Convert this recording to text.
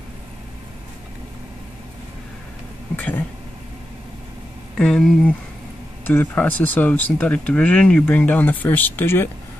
Okay. And through the process of synthetic division, you bring down the first digit.